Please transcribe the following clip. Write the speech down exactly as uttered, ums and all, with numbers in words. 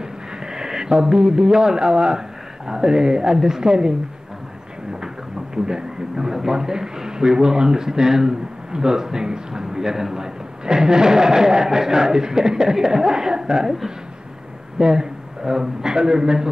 Or be beyond our uh, understanding. I try to become a Buddha, you know. We will understand those things when we get enlightened. Right? Yeah. Um, under mental.